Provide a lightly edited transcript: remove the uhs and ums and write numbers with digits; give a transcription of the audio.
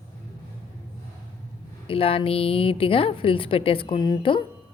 ఇలా నీట్గా ఫ్రిల్స్ పెట్టేసుకుంటూ.